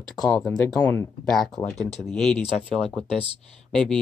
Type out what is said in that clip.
To call them. They're going back like into the 80s, I feel like, with this. Maybe.